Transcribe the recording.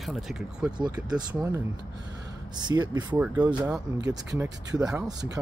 Kind of take a quick look at this one and see it before it goes out and gets connected to the house and kind